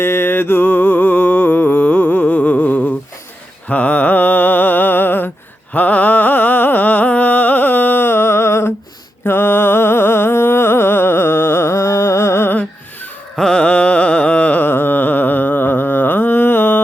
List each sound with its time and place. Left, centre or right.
0.0 s music: left
3.7 s a sound: left
5.7 s music: left
13.3 s carnatic music: centre
14.7 s carnatic music: left